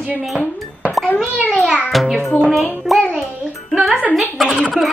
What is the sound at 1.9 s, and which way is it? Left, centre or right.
Speech, centre.